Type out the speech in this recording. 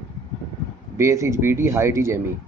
Base is BD, height is ME.